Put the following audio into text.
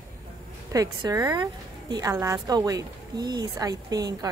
Pixar, the Alaska. Oh wait, these I think are